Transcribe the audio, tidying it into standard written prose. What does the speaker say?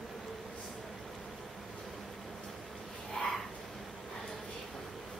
Yeah, I love you.